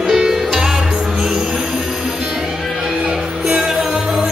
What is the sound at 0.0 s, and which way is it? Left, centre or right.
Music, centre.